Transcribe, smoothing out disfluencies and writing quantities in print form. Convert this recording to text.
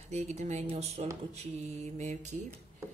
Léegi damay ñëw sol ko ci meew kii.